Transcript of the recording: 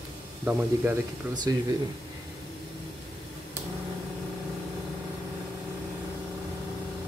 Dá uma ligada aqui pra vocês verem.